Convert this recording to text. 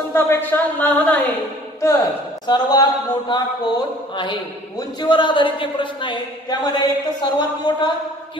वसंतापेक्षा लहान आहे, तर सर्वात मोठा कोण आहे? उंचीवर आधारित जे प्रश्न आहे त्यामध्ये एक तर सर्वात मोठा.